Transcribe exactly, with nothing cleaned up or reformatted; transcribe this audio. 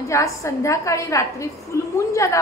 म्हणजे आज संध्याकाळी रात्री फुलमून ज्याला.